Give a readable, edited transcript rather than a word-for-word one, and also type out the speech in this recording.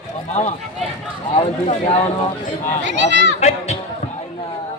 ఆవంతి శ్రావణం. ఆయన.